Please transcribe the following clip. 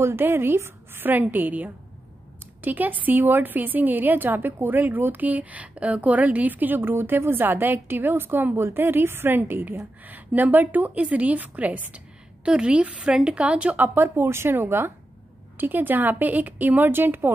बोलते हैं reef front area. ठीक है, seaward facing area जहाँ पे कोरल ग्रोथ की, कोरल रीफ की जो ग्रोथ है वो ज़्यादा एक्टिव है, उसको हम बोलते हैं reef front area. Number 2 is reef crest. तो रीफ फ्रंट का जो अपर पोर्शन होगा, ठीक है, जहाँ पे एक इमरजेंट